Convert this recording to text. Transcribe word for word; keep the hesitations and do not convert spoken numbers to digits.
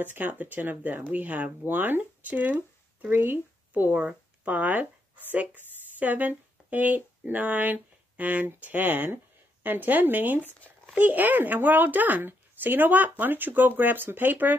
Let's count the ten of them. We have one, two, three, four, five, six, seven, eight, nine, and ten. And ten means the end, and we're all done. So you know what? Why don't you go grab some paper?